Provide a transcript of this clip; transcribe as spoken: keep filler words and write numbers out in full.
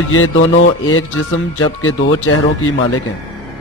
ये दोनों एक जिस्म जबकि दो चेहरों की मालिक हैं।